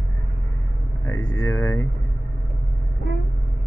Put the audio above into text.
এই যে ভাই।